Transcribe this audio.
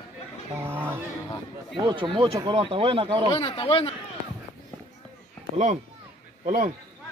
Ah, mucho, mucho, Colón. Está buena, cabrón. Está buena, está buena. Colón, Colón.